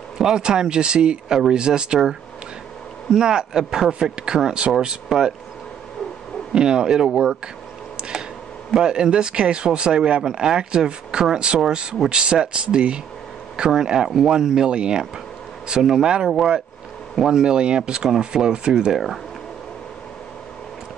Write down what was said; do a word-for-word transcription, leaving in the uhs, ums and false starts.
A lot of times you see a resistor, not a perfect current source, but you know, it'll work. But in this case, we'll say we have an active current source which sets the current at one milliamp. So no matter what, one milliamp is gonna flow through there.